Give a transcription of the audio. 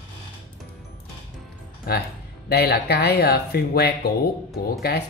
Rồi, đây là cái firmware cũ của cái.